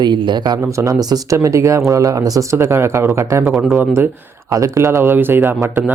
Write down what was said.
இல்லை. காரணம் சொன்னால் அந்த சிஸ்டமேட்டிக்காக உங்களால் அந்த சிஸ்டத்தை ஒரு கட்டமைப்பை கொண்டு வந்து அதுக்குள்ளாத உதவி செய்தால் மட்டும்தான்.